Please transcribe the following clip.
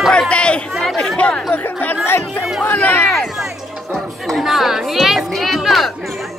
Birthday. Congratulations, Yes. Nah, he ain't scared. Look.